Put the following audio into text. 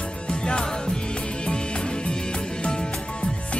Ilahi.